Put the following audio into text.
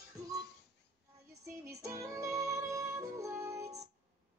Now you see me standing in the lights.